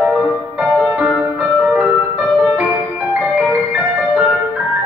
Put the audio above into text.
(no speech)